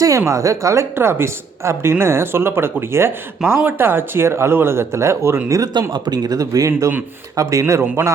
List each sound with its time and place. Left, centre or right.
0.3 s speech: right
5.5 s speech: right
5.9 s a man's voice: right